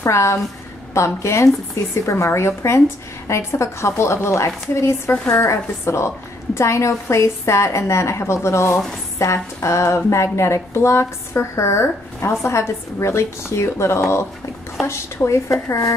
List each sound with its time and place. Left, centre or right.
0.0 s a woman's voice: left